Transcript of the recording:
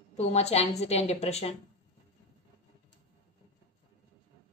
Too much anxiety and depression.